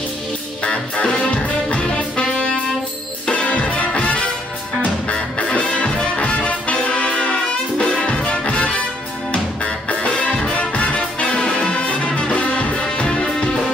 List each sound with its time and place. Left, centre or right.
0.7 s music: left
3.3 s music: left
5.6 s music: left
7.8 s music: centre
9.8 s music: left